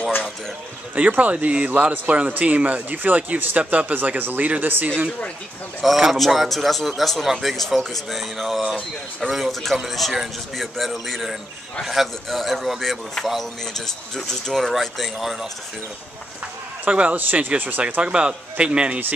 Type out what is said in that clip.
More out there. Now, you're probably the loudest player on the team. Do you feel like you've stepped up as a leader this season? I've tried to. That's what my biggest focus been. You know, I really want to come in this year and just be a better leader and have everyone be able to follow me and just doing the right thing on and off the field. Let's change gears for a second. Talk about Peyton Manning. You see